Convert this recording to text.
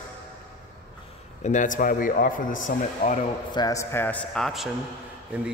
And that's why we offer the Summit Auto FastPass option in the